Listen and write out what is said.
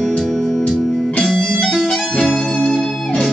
(no speech)